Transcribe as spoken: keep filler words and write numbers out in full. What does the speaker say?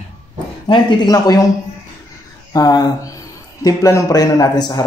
Ngayon, titignan ko yung uh, timpla ng preno natin sa harap.